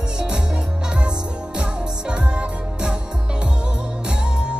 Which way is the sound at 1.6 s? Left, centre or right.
Right.